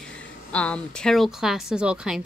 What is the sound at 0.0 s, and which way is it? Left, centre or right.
Speech, centre.